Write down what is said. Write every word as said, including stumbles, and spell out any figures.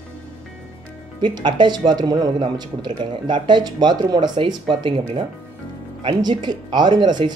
With attach பாத்ரூமில் நமக்கு வந்து அமைச்சு கொடுத்துருக்காங்க. இந்த அட்டாச் பாத்ரூமோட சைஸ் பார்த்தீங்க அப்படின்னா அஞ்சுக்கு ஆறுங்கிற சைஸ்.